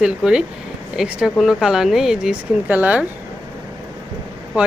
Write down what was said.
Sell করি, extra কোনো colour নেই। এই যে স্কিন কালার।